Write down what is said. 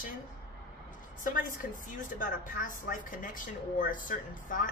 Somebody's confused about a past life connection or a certain thought.